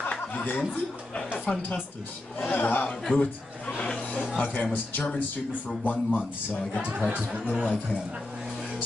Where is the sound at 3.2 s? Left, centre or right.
Left.